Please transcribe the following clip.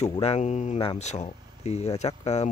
Chủ đang làm sổ thì chắc.